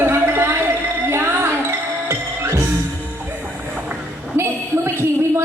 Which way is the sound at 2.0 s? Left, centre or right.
Right.